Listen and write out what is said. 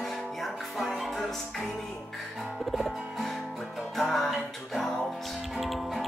Young fighter screaming with no time to doubt.